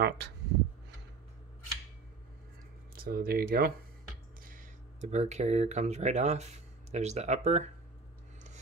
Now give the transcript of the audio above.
Out. So there you go. The burr carrier comes right off. There's the upper.